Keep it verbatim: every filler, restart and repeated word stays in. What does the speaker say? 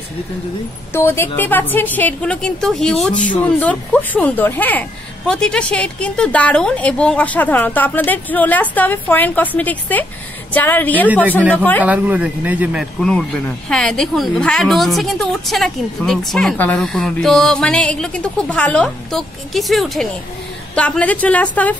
তো দেখতে পাচ্ছেন শেডগুলো কিন্তু হিউজ সুন্দর, খুব সুন্দর। হ্যাঁ, প্রতিটা শেড কিন্তু দারুণ এবং অসাধারণ। তো আপনাদের চলে আসতে হবে ফরেন কসমেটিক্সে, যারা রিয়েল পছন্দ করে। কালারগুলো দেখেন, এই যে ম্যাট কোনো উঠবে না। হ্যাঁ দেখুন ভাইয়া ডলছে কিন্তু উঠছে না কিন্তু, দেখছেন? কালারও কোনো তো মানে এগুলো কিন্তু খুব ভালো, তো কিছুই উঠেনি। তো আপনাদের চলে আসতে হবে।